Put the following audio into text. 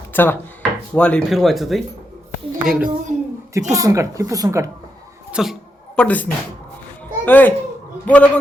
चला, वाली फिरवायचं ते इकडं. ती पुसून काढ, ती पुसून काढ. चल पडदिस नाही. ए बोला.